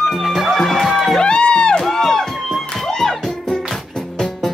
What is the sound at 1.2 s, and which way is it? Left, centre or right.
Music, left.